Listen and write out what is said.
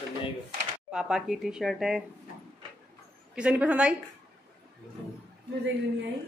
पापा की T shirt है। किसे नहीं पसंद आई? मुझे क्यों नहीं आई?